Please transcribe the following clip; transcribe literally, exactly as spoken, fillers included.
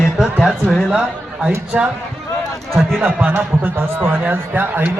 येतं त्याच वेळेला आईच्या छातीला पाना फुटत असतो आणि आज त्या आईनं.